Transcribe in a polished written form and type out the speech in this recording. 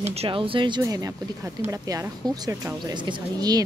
Trouser जो है मैं आपको दिखाती हूँ, बड़ा प्यारा खूबसूरत ट्राउज़र है इसके साथ। ये।